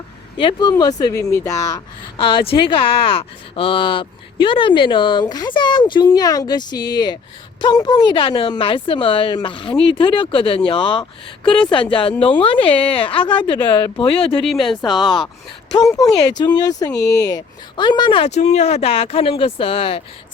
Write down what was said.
예쁜 모습입니다. 제가 여름에는 가장 중요한 것이 통풍이라는 말씀을 많이 드렸거든요. 그래서 이제 농원의 아가들을 보여드리면서 통풍의 중요성이 얼마나 중요하다 하는 것을.